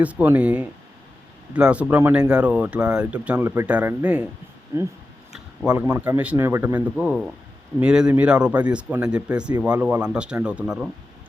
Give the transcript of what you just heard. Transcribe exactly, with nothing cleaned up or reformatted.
తీసుకొని ఇట్లా సుబ్రహ్మణ్యం గారు ఇట్లా యూట్యూబ్ ఛానల్ పెట్టారండి, వాళ్ళకి మన కమిషన్ ఇవ్వటం ఎందుకు, మీరేది మీరే ఆ రూపాయి తీసుకోండి అని చెప్పేసి వాళ్ళు వాళ్ళు అండర్స్టాండ్ అవుతున్నారు.